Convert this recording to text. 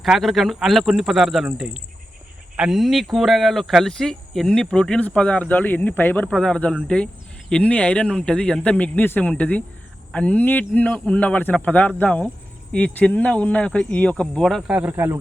కాకరకాయలు అందులో కొన్ని పదార్థాలు ఉంటాయి. అన్ని కూరగాయలు కలిసి ఎన్ని ప్రోటీన్స్ పదార్థాలు, ఎన్ని ఫైబర్ పదార్థాలు ఉంటాయి, ఎన్ని ఐరన్ ఉంటుంది, ఎంత మెగ్నీషియం ఉంటుంది, అన్నిటిని ఉండవలసిన పదార్థం ఈ చిన్న ఉన్న ఈ యొక్క బోడ కాకరకాయలు.